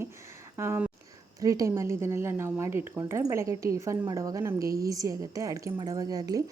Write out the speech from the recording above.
Free ಟೈಮಲ್ಲಿ ಇದನ್ನೆಲ್ಲ ನಾವು ಮಾಡಿಟ್ಕೊಂಡ್ರೆ ಬೆಳಗ್ಗೆ ಟಿಫನ್ ಮಾಡುವಾಗ ನಮಗೆ ಈಸಿ ಆಗುತ್ತೆ, ಅಡುಗೆ ಮಾಡುವಾಗ ಆಗಲಿ.